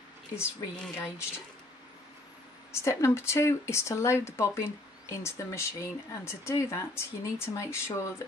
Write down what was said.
is re-engaged. Step number 2 is to load the bobbin into the machine, and to do that you need to make sure that